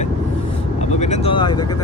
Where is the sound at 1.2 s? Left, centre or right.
Centre.